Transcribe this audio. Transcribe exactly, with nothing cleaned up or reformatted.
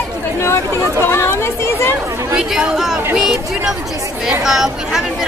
Do you guys know everything that's going on this season? We do. Uh, we do know the gist of it. Uh, we haven't been.